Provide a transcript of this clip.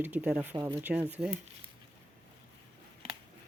Bir tarafa alacağız ve.